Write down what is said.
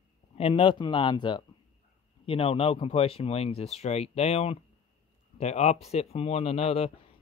And nothing lines up. You know, no compression rings is straight down. They're opposite from one another.